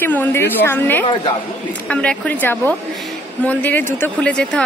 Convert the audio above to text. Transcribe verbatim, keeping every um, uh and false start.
মন্দিরের সামনে আমরা এক্ষুনি যাব। মন্দিরে জুতো খুলে যেতে হবে।